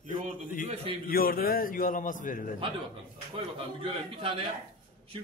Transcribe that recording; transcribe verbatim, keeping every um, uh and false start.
Yoğurdumuzu ve şeyimizi Yoğurdu ve yuvarlaması verilecek. Hadi bakalım. Koy bakalım bir görelim. Bir tane yap. Şimdi.